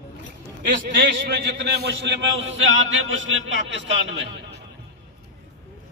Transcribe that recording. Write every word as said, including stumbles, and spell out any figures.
इस देश में जितने मुस्लिम हैं उससे आधे मुस्लिम पाकिस्तान में हैं।